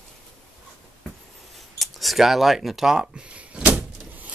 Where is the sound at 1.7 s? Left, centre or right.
Centre.